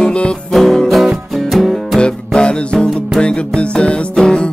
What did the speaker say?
of fun. Everybody's on the brink of disaster.